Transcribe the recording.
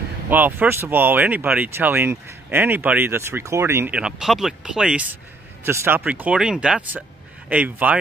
Well, first of all, anybody telling anybody that's recording in a public place to stop recording, that's a